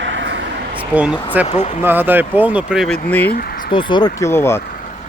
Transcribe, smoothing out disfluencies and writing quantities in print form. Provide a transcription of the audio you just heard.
Це, нагадаю, повнопривідний 140 кВт.